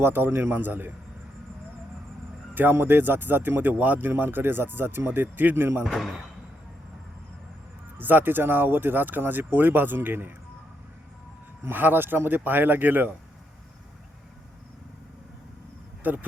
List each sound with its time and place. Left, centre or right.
0.0 s speech: right
0.3 s speech: right
0.5 s speech: right
2.6 s speech: right
7.9 s speech: right
11.7 s speech: right
16.0 s speech: right